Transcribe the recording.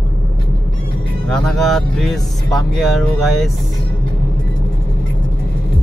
Ranaghat bridge পামগৈ আৰু guys.